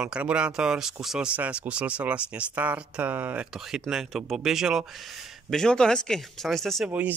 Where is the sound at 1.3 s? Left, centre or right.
Right.